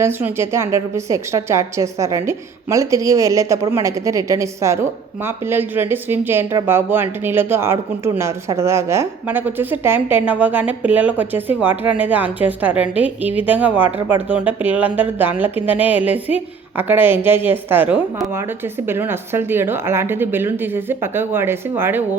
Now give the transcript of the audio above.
Entrance నుంచి అయితే 100 rupees extra charge చేస్తారండి. మళ్ళీ తిరిగి వెళ్ళేటప్పుడు మనకైతే రిటర్న్ ఇస్తారు. మా పిల్లలు చూడండి, స్విమ్ చేయండి బాబు అంటే నీళ్ళతో ఆడుకుంటున్నారు సరదాగా. మనకు వచ్చేసి టైం 10 అవ్వగానే పిల్లలకు వచ్చేసి వాటర్ అనేది ఆన్ చేస్తారండి. ఈ విధంగా వాటర్ పడుతూ ఉంటే పిల్లలందరూ దానిల కిందనే వెళ్ళేసి అక్కడ ఎంజాయ్ చేస్తారు. మా వాడు వచ్చేసి బెలూన్ అస్సలు తీయడు. అలాంటిది బెలూన్ తీసేసి పక్కకు వాడేసి వాడే.